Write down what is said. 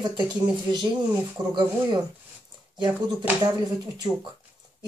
Вот такими движениями в круговую я буду придавливать утюг.